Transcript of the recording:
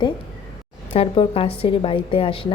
তারপর কাজ সেরে বাড়িতে আসলাম।